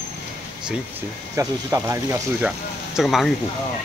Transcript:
行行，下次去大排档一定要试一下这个鳗鱼骨。